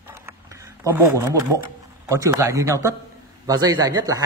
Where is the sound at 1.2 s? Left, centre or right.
Centre.